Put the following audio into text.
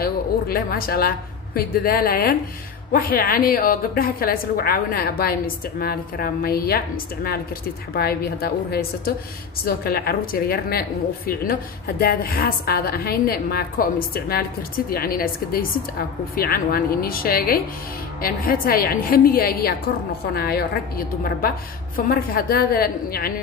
Ayagoo uur leh, maasha Allah, way dadaalayaan. Wax yacni oo gabdhaha kalees lagu caawinayo, abaay, ma isticmaali karaa? Maya, ma isticmaali kartid, xabaayibi, haddaa uur haysato. Sidoo kale caruurta yaryarne ma u fiicno. Haddaada xaas aada ahayne, maako ma isticmaali kartid. Yacni inaad iska daysid aa ku fiican, waana inii sheegay. Maxay tahay, yani hamigaagiyaa kor noqonayo, rag iyo dumarba. Fa marka haddaada yani.